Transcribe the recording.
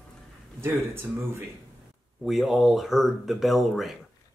Dude, it's a movie. We all heard the bell ring.